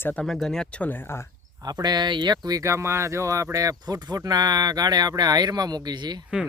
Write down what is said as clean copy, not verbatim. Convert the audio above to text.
તમે ગણ્યા જ છો ને આ? આપણે એક વીઘામાં જો આપણે ફૂટ ફૂટના ગાળે આપણે હાયરમાં મૂકી છે.